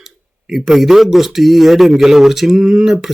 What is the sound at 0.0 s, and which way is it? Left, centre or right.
Speech, centre.